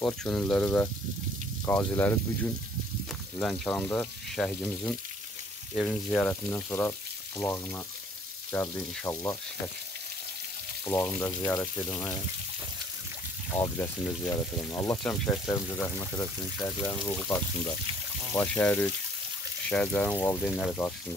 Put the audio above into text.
Var könülləri və qaziləri bu gün Lənkəranda şəhidimizin evin ziyarətindən sonra bulağına gəldi inşallah. Şəhid bulağında ziyarət eləməyə, abidəsində ziyarət eləməyə. Allah cəm şəhidlərimizə rəhmət eləsin, şəhidlərin ruhu qarşısında baş əyirik, şəhidlərin valideynləri qarşısında.